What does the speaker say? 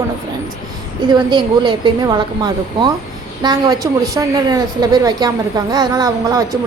Friends. இது வந்து எங்கள் ஊரில் எப்பயுமே வழக்கமாக இருக்கும். நாங்கள் வச்சு முடிச்சிட்டோம். இன்னும் சில பேர் வைக்காமல் இருக்காங்க. அதனால் அவங்களாம் வச்சு.